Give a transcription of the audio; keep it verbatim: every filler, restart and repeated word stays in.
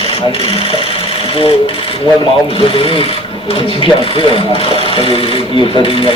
아니, 뭐 정말 마음 선생이 지지 않고요. 이 선생님.